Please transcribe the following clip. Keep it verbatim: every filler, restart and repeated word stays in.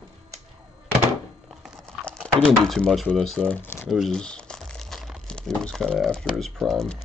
He didn't do too much with us, though. It was just, it was kinda after his prime.